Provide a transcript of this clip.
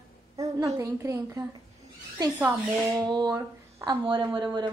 Não tem encrenca. Tem só amor. Amor, amor, amor, amor.